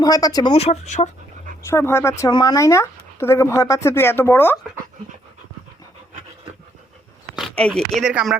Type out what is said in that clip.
ভয় পাচ্ছে বাবু, সর সর সর, ভয় পাচ্ছে। ওর মা নাই না, তোদেরকে ভয় পাচ্ছে, তুই এত বড়। এই যে এদেরকে আমরা।